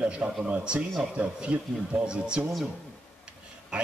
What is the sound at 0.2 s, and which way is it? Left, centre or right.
A man's voice, centre.